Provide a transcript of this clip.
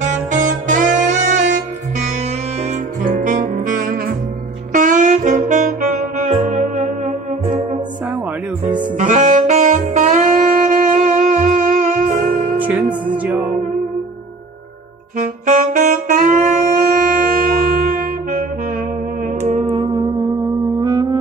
3瓦6B 43，全直胶。